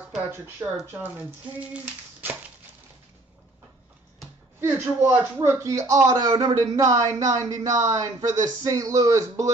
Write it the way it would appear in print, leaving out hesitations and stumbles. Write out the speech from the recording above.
Patrick Sharp, Jonathan Toews. Future Watch rookie auto number to 999 for the St. Louis Blues.